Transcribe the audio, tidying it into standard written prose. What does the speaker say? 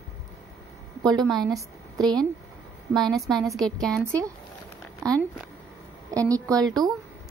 Equal to minus 3n, minus minus get cancel, and n equal to